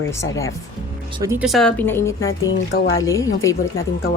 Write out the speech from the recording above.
sa ref. So dito sa pinainit nating kawali, yung favorite nating kawali,